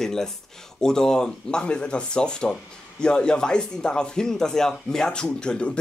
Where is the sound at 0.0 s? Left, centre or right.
Centre.